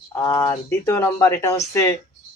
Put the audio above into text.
আর দ্বিতীয় নাম্বার এটা হচ্ছে।